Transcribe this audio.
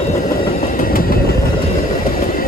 (no speech)